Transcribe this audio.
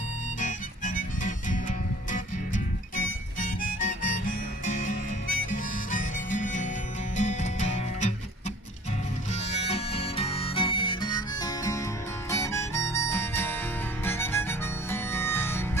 (no speech)